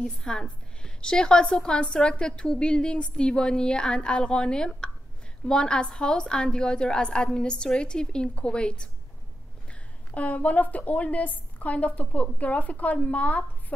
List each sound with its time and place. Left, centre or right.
0.0 s a woman's voice: centre